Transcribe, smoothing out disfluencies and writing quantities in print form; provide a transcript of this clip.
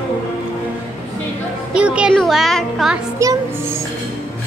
You can wear costumes.